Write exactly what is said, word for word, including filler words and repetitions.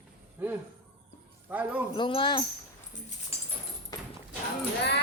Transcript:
ไปลง ลงมา